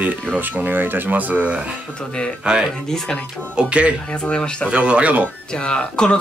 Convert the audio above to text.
よろしくお願いいたします。ということで、はい、この辺でいいですかね、今日は。オッケー。ありがとうございました。こちらこそありがとう。じゃあ、この